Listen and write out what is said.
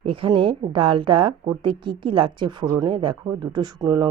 এখানে ডালটা করতে কি কি লাগছে ফোড়নে দেখো, দুটো শুকনো লঙ্কা।